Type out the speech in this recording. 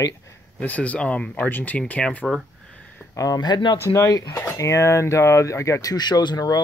This is Argentine Camphor. Heading out tonight, and I got two shows in a row.